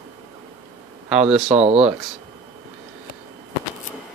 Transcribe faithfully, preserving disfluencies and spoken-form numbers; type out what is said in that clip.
how this all looks.